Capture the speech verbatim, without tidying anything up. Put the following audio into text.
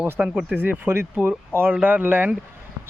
অবস্থান করতেছি ফরিদপুর অলডারল্যান্ড।